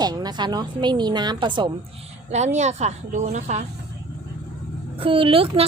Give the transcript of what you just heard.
ข็งนะคะเนาะไม่มีน้ำผสม แล้วเนี่ยค่ะดูนะคะ คือลึกนะ